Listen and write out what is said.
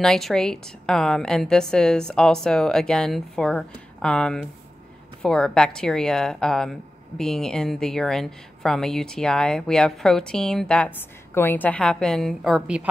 Nitrate, and this is also, again, for bacteria being in the urine from a UTI. We have protein that's going to happen or be